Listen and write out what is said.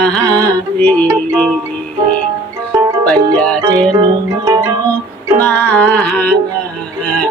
রে, পাইয়া যেন না।